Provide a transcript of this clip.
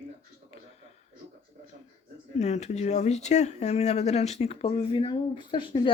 Nie wiem, czy widzicie. O, widzicie? Ja mi nawet ręcznik powywinęło. Strasznie.